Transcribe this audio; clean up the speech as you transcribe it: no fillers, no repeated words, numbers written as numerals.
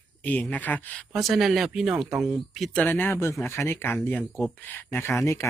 เองนะคะ เพราะฉะนั้นแล้วพี่น้องต้องพิจารณาเบิ่งนะคะ ในการเลี้ยงกบนะคะ ในการ